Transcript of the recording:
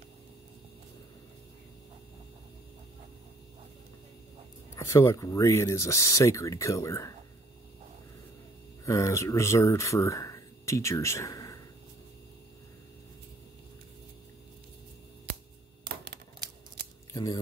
I feel like red is a sacred color. It's reserved for teachers. And then